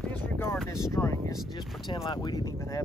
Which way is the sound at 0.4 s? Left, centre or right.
Centre.